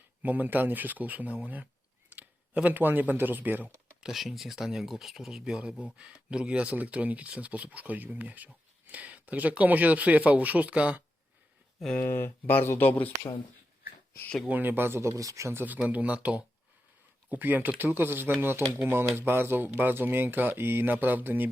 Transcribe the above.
Momentalnie wszystko usunęło, nie? Ewentualnie będę rozbierał. Też się nic nie stanie, jak go po prostu rozbiorę, bo drugi raz elektroniki w ten sposób uszkodzić bym nie chciał. Także jak komuś się zepsuje V6, bardzo dobry sprzęt. Szczególnie bardzo dobry sprzęt ze względu na to. Kupiłem to tylko ze względu na tą gumę, ona jest bardzo, bardzo miękka i naprawdę nie